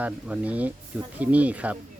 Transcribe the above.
วันนี้จุดที่นี่ครับ